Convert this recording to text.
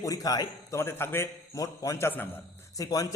পরীক্ষায় তোমাদের থাকবে মোট 50 নাম্বার। সেই 50।